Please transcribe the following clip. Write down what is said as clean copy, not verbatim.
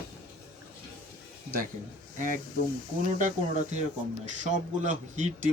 দেখেন একদম কোনোটা কোনোটা থেকে কম নয়, সবগুলো হিট।